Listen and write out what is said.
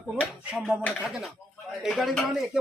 কোনো সম্ভাবনা থাকে না। এই গাড়িগুলো।